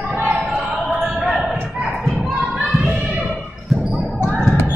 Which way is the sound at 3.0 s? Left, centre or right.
Centre.